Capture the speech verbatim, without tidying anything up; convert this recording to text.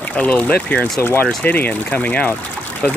A little lip here, and so water's hitting it and coming out. But